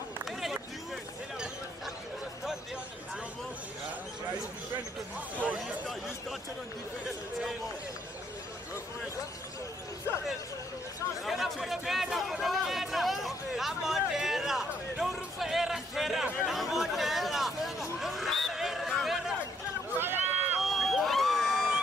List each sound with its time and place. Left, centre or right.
11.2 s a sound: centre
20.0 s run: right
20.6 s crowd: centre